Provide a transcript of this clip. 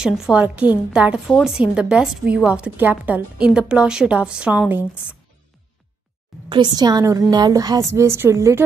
For a king that affords him the best view of the capital in the plaudit of surroundings. Cristiano Ronaldo has wasted little